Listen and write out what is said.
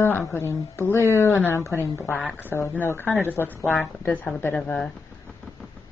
I'm putting blue, and then I'm putting black. So even though it kind of just looks black, it does have a bit of a